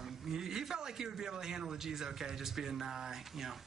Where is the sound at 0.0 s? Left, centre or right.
Centre.